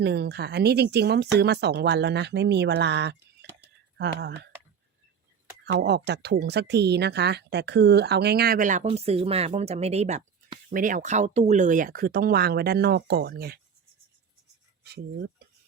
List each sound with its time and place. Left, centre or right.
0.0 s speech: right
3.4 s whispering: right
3.9 s speech: right
5.6 s speech: right
14.8 s speech: right